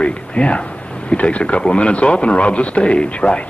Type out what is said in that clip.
Yeah. He takes a couple of minutes off and robs a stage. Right.